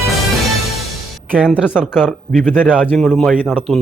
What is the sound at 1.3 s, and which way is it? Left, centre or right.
A man's voice, centre.